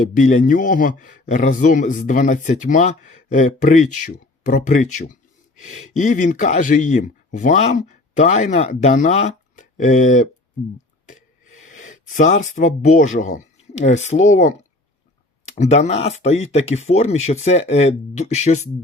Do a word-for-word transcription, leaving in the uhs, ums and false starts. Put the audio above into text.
Біля нього разом з дванадцятьма притчу, про притчу. І він каже їм: вам тайна дана е, Царства Божого. Слово «дана» стоїть в такій формі, що це е, щось.